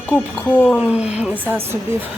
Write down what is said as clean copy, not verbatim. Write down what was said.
Купку засобів.